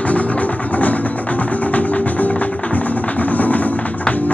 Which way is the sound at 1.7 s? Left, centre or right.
Left.